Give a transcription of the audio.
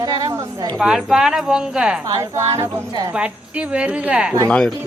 பால்பான பொங்க, பட்டி பெருக. நான் எடுத்து.